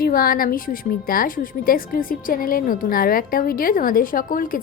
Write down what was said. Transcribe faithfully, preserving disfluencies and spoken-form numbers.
Everyone, আমি Susmita, Susmita exclusive চ্যানেলের নতুন আরও একটা ভিডিও তোমাদের সকলকে।